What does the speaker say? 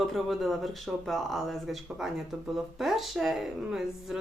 Проводила воркшопи, але з гачкування то було вперше. Ми з